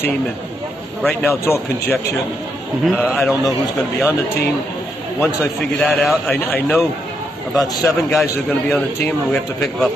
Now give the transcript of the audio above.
Team, and right now it's all conjecture. I don't know who's going to be on the team. Once I figure that out, I know about 7 guys are going to be on the team, and we have to pick about